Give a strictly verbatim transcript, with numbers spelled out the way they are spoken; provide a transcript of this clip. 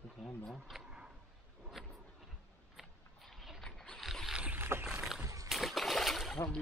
Sto facendo, eh?